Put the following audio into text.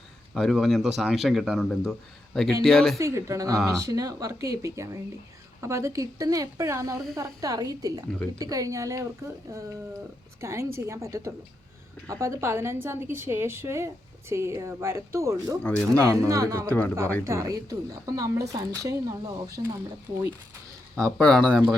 അവർ പറഞ്ഞ് എന്തോ സാങ്ഷൻ കിട്ടാനുണ്ട്, എന്തോ അത് കിട്ടിയാൽ NOC കിട്ടണം ആ മെഷീന് വർക്ക് ചെയ്യിപ്പിക്കാൻ വേണ്ടി. അപ്പോൾ അത് കിട്ടുന്ന എപ്പോഴാണെന്ന് അവർക്ക് കറക്റ്റ് അറിയത്തില്ല. കിട്ടിക്കഴിഞ്ഞാലേ അവർക്ക് സ്കാനിങ് ചെയ്യാൻ പറ്റത്തുള്ളൂ. അപ്പോൾ അത് 15-ാം തീയതിക്ക് ശേഷമേ വരത്തുള്ളൂ. അത് എന്നാണെന്ന് അവർ കൃത്യമായിട്ട് correct അറിയത്തുമില്ല. അപ്പം നമ്മൾ സൺഷൈൻ എന്നുള്ള ഓപ്ഷൻ നമ്മൾ പോയി. അപ്പോഴാണ് ഞാൻ പറഞ്ഞത്.